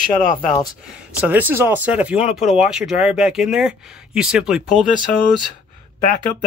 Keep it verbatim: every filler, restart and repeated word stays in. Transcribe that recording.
Shut off valves. So this is all set. If you want to put a washer dryer back in there, you simply pull this hose back up.